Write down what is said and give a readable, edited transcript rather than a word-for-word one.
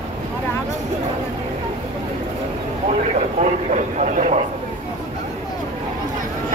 Kotikal Anjamma.